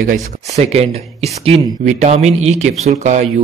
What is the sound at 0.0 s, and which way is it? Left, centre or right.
Speech, right.